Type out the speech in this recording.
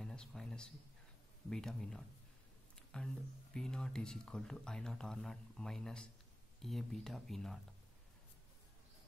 Minus beta V naught, and V naught is equal to I naught R naught minus A beta V naught.